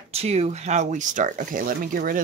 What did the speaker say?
to how we start. Okay, let me get rid of